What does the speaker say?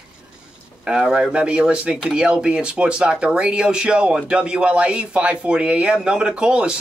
All right, remember you're listening to the LB and Sports Doctor Radio Show on WLIE 540 AM. Number to call is